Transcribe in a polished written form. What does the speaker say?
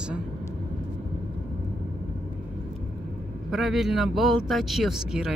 Правильно, Балтачевский район.